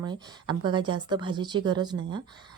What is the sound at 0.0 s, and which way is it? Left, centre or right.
Speech, centre.